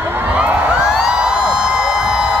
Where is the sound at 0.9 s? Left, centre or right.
Centre.